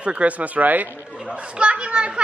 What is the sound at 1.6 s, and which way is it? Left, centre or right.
Speech, right.